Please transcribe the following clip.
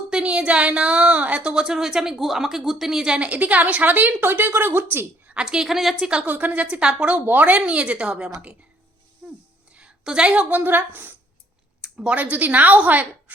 ঘুরতে নিয়ে যায় না, এত বছর হয়েছে আমাকে ঘুরতে নিয়ে যায় না। এদিকে আমি সারাদিন টই টই করে ঘুরছি, আজকে এখানে যাচ্ছি, কালকে ওইখানে যাচ্ছি, তারপরেও বরের নিয়ে যেতে হবে আমাকে। তো যাই হোক বন্ধুরা, বরের যদি নাও হয়।